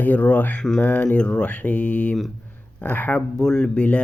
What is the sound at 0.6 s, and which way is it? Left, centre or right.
Speech, centre.